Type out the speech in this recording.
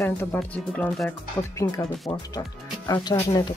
Ten to bardziej wygląda jak podpinka do płaszcza, a czarny to